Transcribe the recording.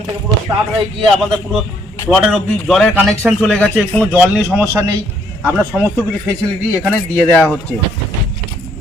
থেকে পুরো স্টার্ট হয়ে গিয়ে আমাদের পুরো প্লটের অবধি জলের কানেকশন চলে গেছে, কোনো জল নিয়ে সমস্যা নেই। আপনার সমস্ত কিছু ফেসিলিটি এখানে দিয়ে দেওয়া হচ্ছে।